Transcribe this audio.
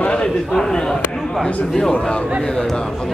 Parché l'era fato